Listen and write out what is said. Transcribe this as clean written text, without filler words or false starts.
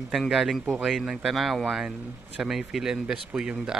Tanggaling po kayo ng Tanauan, sa may Filinvest po yung daan.